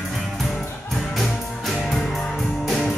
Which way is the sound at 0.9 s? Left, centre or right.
Centre.